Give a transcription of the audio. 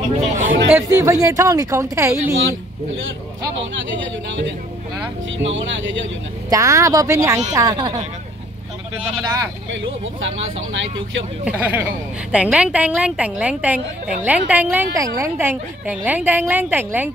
เอฟซีพ่อใหญ่ทองนี่ของแท้อีหลี ครับผม น่าจะเยอะอยู่นะวันนี้ ขี้เมาน่าจะเยอะอยู่นะ จ้า บ่เป็นหยังจ้า มันเป็นธรรมดา ไม่รู้ ผมสั่งมาสองนายติวเข้มอยู่ แต่งแรงแต่งแรงแต่งแรงแต่งแต่งแรงแต่งแรงแต่งแรงแต่งแต่งแรงแต่งแรงแต่งแรง